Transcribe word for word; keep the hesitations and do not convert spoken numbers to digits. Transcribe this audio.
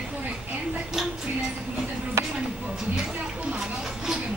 Torej en tajkun pri nezakonitem prevzemanju podjetja pomagal drugemu.